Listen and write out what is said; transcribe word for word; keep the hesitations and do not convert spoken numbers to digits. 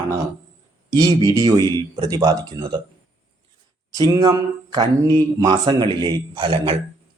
ആണ് ഈ വീഡിയോയിൽ പ്രതിപാദിക്കുന്നത്. ചിങ്ങം, കന്നി മാസങ്ങളിലെ ഫലങ്ങൾ.